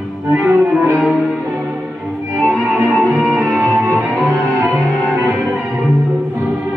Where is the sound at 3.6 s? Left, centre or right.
Right.